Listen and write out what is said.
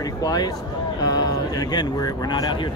Pretty quiet. And again, we're not out here.